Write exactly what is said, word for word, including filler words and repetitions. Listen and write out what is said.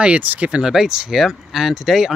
Hi, it's Kyffin Bates here, and today